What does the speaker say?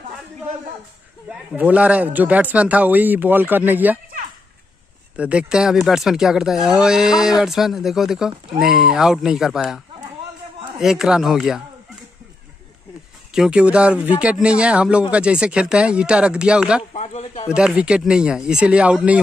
Bowler है जो batsman था वही बॉल करने गया। तो देखते हैं अभी बैट्समैन क्या करता है। ओए बैट्समैन देखो देखो, नहीं आउट नहीं कर पाया, एक रन हो गया क्योंकि उधर विकेट नहीं है। हम लोगों का जैसे खेलते हैं ईटा रख दिया उधर, उधर विकेट नहीं है, इसीलिए आउट नहीं।